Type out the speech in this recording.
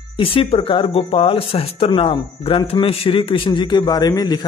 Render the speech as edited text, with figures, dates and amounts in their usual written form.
इसी प्रकार गोपाल सहस्त्रनाम ग्रंथ में श्री कृष्ण जी के बारे में लिखा।